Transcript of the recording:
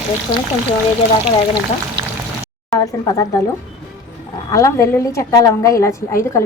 వేసుకొని కొంచెం వేగేదాకా వేగనిద్దాం. కావాల్సిన పదార్థాలు: అల్లం, వెల్లుల్లి, చెక్క, లవంగా, ఇలాచి 5 కలిపి.